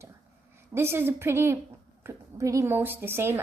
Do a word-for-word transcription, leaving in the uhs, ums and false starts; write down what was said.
This is pretty, pretty most the same.